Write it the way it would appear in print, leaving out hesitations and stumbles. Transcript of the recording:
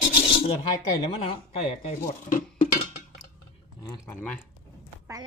ก็จะถ่ายใกล้แล้วมันนะเนาะใกล้อะใกล้โพด ปั่นมา